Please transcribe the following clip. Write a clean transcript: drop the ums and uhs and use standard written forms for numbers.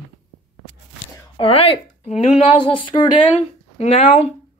Alright, new nozzle screwed in. Now,